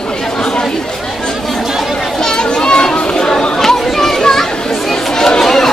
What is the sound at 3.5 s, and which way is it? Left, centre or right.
Children playing, centre.